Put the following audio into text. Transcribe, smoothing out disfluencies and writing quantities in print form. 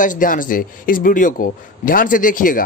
ध्यान से इस वीडियो को ध्यान से देखिएगा।